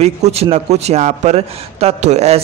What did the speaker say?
कुछ न कुछ यहाँ पर तत्व ऐसे।